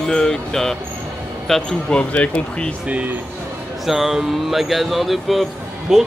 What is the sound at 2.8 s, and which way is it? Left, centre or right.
Speech, centre.